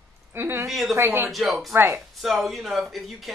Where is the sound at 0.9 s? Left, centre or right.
Right.